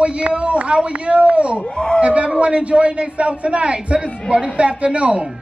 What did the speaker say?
Are you? How are you? Is everyone enjoying themselves tonight? To this afternoon?